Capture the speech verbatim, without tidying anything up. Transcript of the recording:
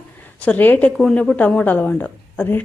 So rate ఎక్కువ ఉన్నప్పుడు టమోటాలు వండవు. రేట్.